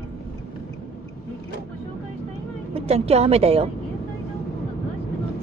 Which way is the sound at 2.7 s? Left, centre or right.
Right.